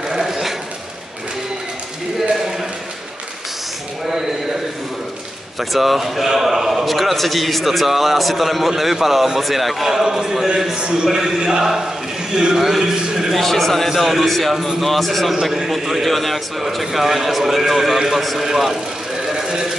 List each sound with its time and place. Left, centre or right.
0.2 s a sound: centre
5.6 s a man's voice: centre
10.1 s a man's voice: centre
10.8 s a man's voice: right; by 13.3 s centre
13.3 s a man's voice: centre
18.2 s a man's voice: centre
18.5 s a man's voice: centre
19.3 s a sound: right